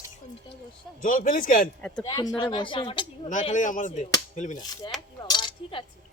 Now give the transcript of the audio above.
জল ফেলিস কেন? এতক্ষণ ধরে বসে। না খালি আমার দে, ফেলবি না। দেখ বাবা, ঠিক আছে।